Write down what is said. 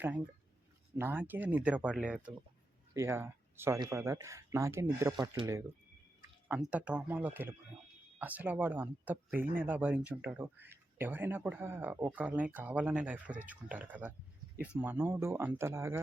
Frank, నాకే నిద్ర పడలేదు. Yeah, sorry for that. నాకే నిద్ర పట్టలేదు. అంత ట్రామాలోకి వెళ్ళిపోయాం. అసలు వాడు అంత పెయిన్ ఎలా భరించుంటాడో. ఎవరైనా కూడా ఒకళ్ళని కావాలనే లైఫ్లో తెచ్చుకుంటారు కదా. ఇఫ్ మనోడు అంతలాగా.